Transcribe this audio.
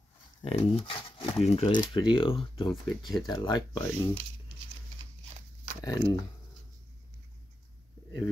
And if you enjoy this video, don't forget to hit that like button. And if